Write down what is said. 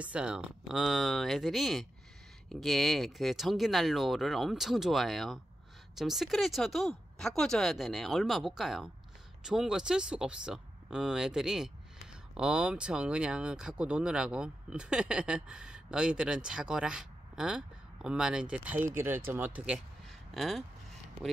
있어요. 애들이 이게 그 전기난로를 엄청 좋아해요. 지금 스크래처도 바꿔줘야 되네. 얼마 못 가요. 좋은 거 쓸 수가 없어. 애들이 엄청 그냥 갖고 노느라고. 너희들은 자거라. 어? 엄마는 이제 다육이를 좀 어떻게, 어? 우리.